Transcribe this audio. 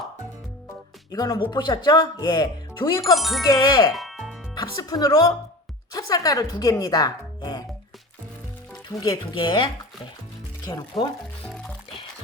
이거는 못 보셨죠? 예. 종이컵 2개에 밥스푼으로 찹쌀가루 2개입니다. 예. 2개, 2개. 네. 이렇게 해놓고. 네.